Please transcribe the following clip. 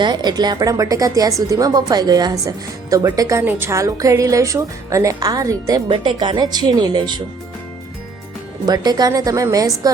એટલે આપણા બટેકા ત્યાં સુધીમાં બફાઈ ગયા હશે. તો બટેકાની છાલ ઉખેડી લઈશું અને આ રીતે બટેકાને છીણી લઈશું. બટેકાને તમે મેશ કરો.